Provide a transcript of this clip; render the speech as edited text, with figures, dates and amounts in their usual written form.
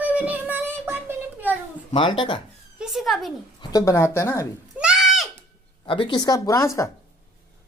भी नहीं, मैंने एक बार भी नहीं पिया जूस। माल्टा का? किसी का भी नहीं। तो बनाता है ना अभी। नहीं। अभी किसका? बुरांस का?